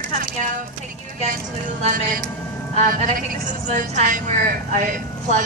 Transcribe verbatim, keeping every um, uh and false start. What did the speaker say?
Coming out. Thank you again to Lululemon. Um, and I think this is the time where I plug.